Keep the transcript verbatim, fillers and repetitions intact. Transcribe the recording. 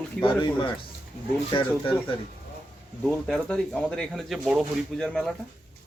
কি বারে পড়েছে? বারোই মার্চ। দোল কি চোদ্দ? তেরো তেরো তারিখ। দোল তেরো তারিখ। আমাদের এখানে যে বড় হরিপূজার মেলাটা।